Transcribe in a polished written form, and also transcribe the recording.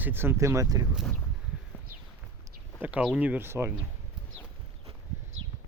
Сантиметрів. Така універсальна.